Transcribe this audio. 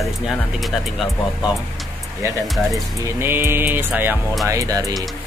Garisnya nanti kita tinggal potong ya, dan garis ini saya mulai dari